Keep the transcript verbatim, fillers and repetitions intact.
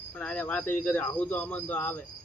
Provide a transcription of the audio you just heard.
પણ આને વાત એવી કરે, આવું તો અમન તો આવે.